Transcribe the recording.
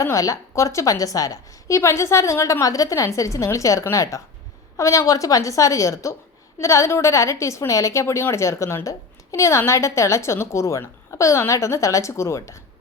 ഒന്നുമല്ല, കുറച്ച് പഞ്ചസാര. ഈ പഞ്ചസാര നിങ്ങളുടെ മധുരത്തിനനുസരിച്ച് നിങ്ങൾ ചേർക്കണം കേട്ടോ. അപ്പോൾ ഞാൻ കുറച്ച് പഞ്ചസാര ചേർത്തു. എന്നിട്ട് അതിന്റെ കൂടെ ഒരു അര ടീസ്പൂൺ ഏലക്കാപ്പൊടിയും കൂടെ ചേർക്കുന്നുണ്ട്. ഇനി ഇത് നന്നായിട്ട് തിളച്ചൊന്ന് കുറുവണം. അപ്പോൾ ഇത് നന്നായിട്ടൊന്ന് തിളച്ച് കുറുവട്ടെ.